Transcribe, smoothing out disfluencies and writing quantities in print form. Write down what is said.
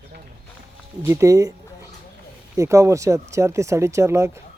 जिथे एका वर्षात 4 ते 4.5 लाख.